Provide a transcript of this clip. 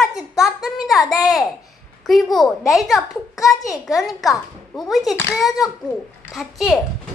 떴습니다. 네. 그리고 레이저 포까지, 그러니까 로봇이 쓰러졌고, 다치.